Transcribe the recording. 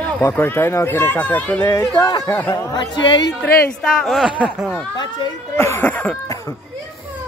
Pode cortar aí não, querer café com leite. Fatiei em três, tá? Fatiei em três.